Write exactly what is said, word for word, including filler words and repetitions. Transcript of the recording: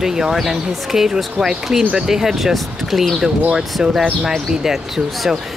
The yard, and his cage was quite clean, but they had just cleaned the ward, so that might be that too. So.